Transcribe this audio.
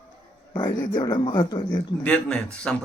पाहिजे तेवढं महत्त्व देत नाही. देत नाहीत.